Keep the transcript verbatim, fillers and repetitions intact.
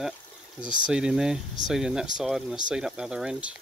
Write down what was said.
There's a seat in there, a seat in that side, and a seat up the other end.